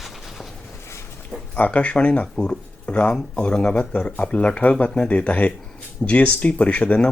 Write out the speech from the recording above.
आकाशवाणी नागपूर, राम औरंगाबादकर आपल्याला ठळक बातम्या देत आहे. GST परिषदेनं.